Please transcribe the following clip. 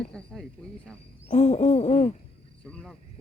จะใส่ปุ๋ยซัก โอ้โอ้โอ้ สำหรับ